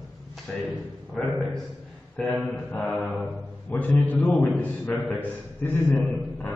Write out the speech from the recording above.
say a vertex, then what you need to do with this vertex, this is in